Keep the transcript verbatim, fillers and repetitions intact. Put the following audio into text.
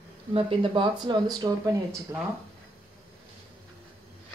நம்ம இப்போ இந்த பாக்ஸில் வந்து ஸ்டோர் பண்ணி வச்சுக்கலாம்.